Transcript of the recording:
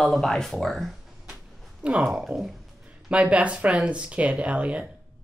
Lullaby for? Oh, my best friend's kid, Elliot.